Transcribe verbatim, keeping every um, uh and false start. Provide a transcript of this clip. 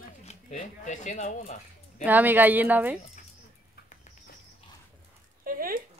Sí, es china una. Mira mi gallina, ¿ve?